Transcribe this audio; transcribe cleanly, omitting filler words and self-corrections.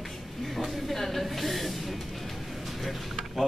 Awesome. Okay. Well,